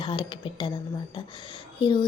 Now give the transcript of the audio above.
హారకి పెట్టాను అనమాట. ఈరోజు.